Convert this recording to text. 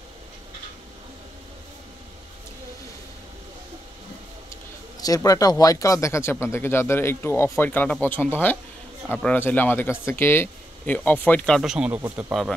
আচ্ছা, এরপর একটা হোয়াইট কালার দেখাচ্ছি আপনাদেরকে, যাদের একটু অফ হোয়াইট কালারটা পছন্দ হয় আপনারা চাইলে আমাদের কাছ থেকে এই অফ হোয়াইট কালারটা সংগ্রহ করতে পারবেন।